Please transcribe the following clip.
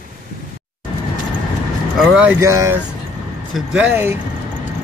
All right, guys. Today,